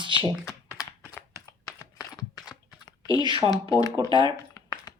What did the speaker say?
আসছে। এই সম্পর্কটার।